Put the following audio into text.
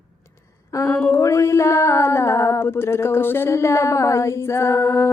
अंघोळीला आला पुत्र कौशल्याबाईचा.